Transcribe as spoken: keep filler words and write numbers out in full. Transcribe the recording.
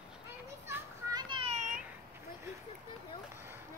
And we saw Connor. Wait, you took the hill?